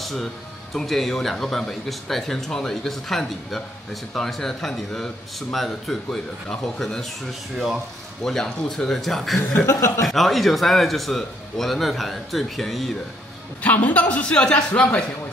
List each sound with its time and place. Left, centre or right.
0.0 s a man's voice: centre
9.7 s speech: left
10.0 s a man's voice: centre
13.6 s a man's voice: left
14.7 s a man's voice: left